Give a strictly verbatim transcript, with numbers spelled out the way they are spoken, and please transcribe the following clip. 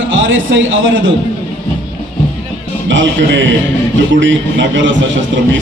R S I ಅವರದು. ನಾಲ್ಕನೇ ತುಕುಡಿ ನಗರ ಸಶಸ್ತ್ರ.